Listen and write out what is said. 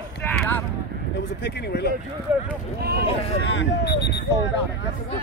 It was a pick anyway, look. Sold out. I guess it was.